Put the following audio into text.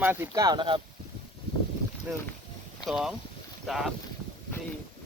มาณ19นะครับ 1 2 3 4